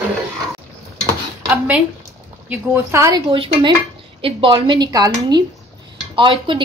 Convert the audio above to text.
अब मैं ये सारे गोश्त को मैं इस बॉल में निकाल लूँगी और इसको।